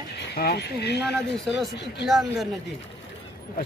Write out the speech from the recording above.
हाँ। तो गंगा नदी, सरस्वती किला अंदर नदी।